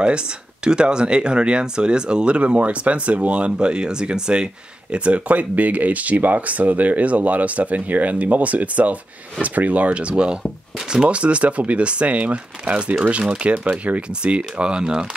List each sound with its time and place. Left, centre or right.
0.7 s speech: centre